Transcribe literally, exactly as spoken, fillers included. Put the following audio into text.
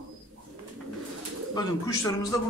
Bakın kuşlarımız da